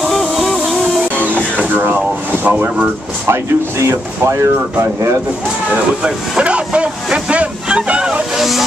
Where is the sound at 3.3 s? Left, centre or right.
Right.